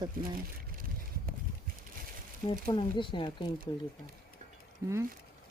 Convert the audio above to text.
नाही. नाही, पण दिसणार काही पडली. हम्म?